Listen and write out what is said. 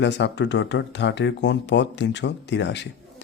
Plus up to dot dot 30-র কোন পদ 383?